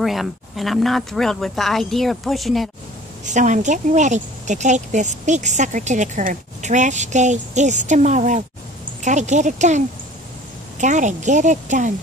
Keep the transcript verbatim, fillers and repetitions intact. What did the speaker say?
Rim, and I'm not thrilled with the idea of pushing it. So I'm getting ready to take this big sucker to the curb. Trash day is tomorrow. Gotta get it done. Gotta get it done.